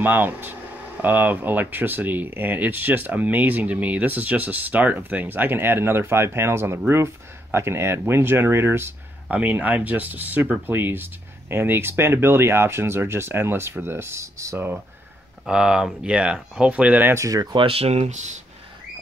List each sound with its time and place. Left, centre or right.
0.0 s speech: right
15.4 s speech: centre
17.1 s speech: right